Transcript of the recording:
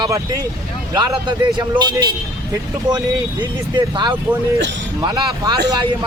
కాబట్టి భారతదేశంలోని పెట్టుకొని నీళ్ళిస్తే తాగుకొని మన పాలు తాగి.